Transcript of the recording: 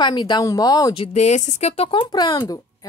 Vai me dar um molde desses que eu tô comprando.